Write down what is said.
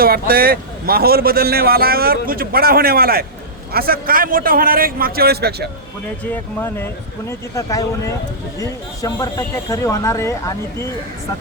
वाटतंय माहोल बदलने वाला है और कुछ बडा होने वाला है. असं काय मोठं होणार आहे मागच्या वेळेसपेक्षा? पुण्याची एक म्हण आहे, पुणे तिथं काय होणे, ही 100% खरी होणार आहे आणि ती.